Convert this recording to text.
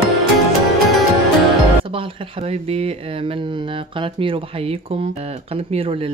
صباح الخير حبايبي، من قناة ميرو بحييكم. قناة ميرو.